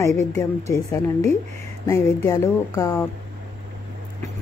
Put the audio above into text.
నైవేద్యం చేశానండి. నైవేద్యాలు ఒక